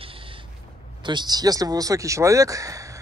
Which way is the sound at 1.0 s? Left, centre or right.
Centre.